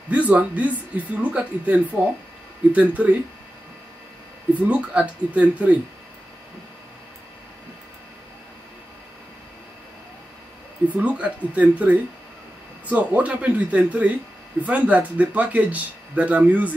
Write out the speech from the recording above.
This one, this, if you look at ethane 4, ethane 3, if you look at ethane 3, if you look at ethane 3, so what happened to ethane 3? You find that the package that I'm using